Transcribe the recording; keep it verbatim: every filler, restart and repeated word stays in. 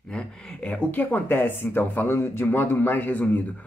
Né? É, o que acontece, então, falando de modo mais resumido?